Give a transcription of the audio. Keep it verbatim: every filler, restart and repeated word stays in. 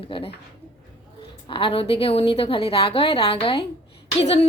করে। আর ওদিকে উনি তো খালি রাগ হয় রাগ হয়, কি জন্য।